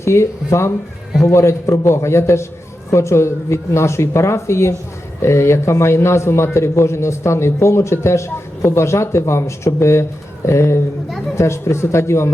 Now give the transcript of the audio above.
Які вам говорять про Бога. Я теж хочу від нашої парафії, яка має назву Матері Божої Неустанної Помочі, теж побажати вам, щоб теж Пресвята Діва.